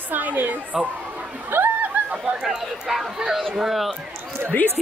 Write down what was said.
Sign is. Oh. Girl, these